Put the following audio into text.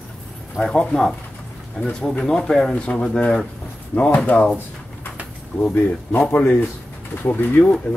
I hope not. And it will be no parents over there, no adults, will be no police. It will be you and